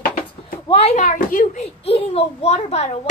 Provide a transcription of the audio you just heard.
Why are you eating a water bottle?